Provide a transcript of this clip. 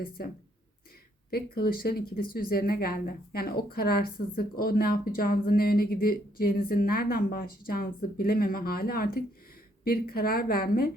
Ve kılıçların ikilisi üzerine geldi. Yani o kararsızlık, o ne yapacağınızı, ne yöne gideceğinizi, nereden başlayacağınızı bilememe hali artık bir karar verme.